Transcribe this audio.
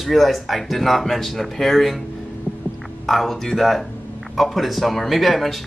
Realized I did not mention the pairing. I will do that. I'll put it somewhere. Maybe I mentioned